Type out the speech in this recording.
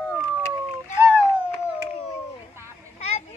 No.